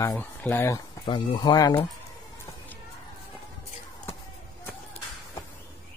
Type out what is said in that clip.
Lại và người Hoa nữa.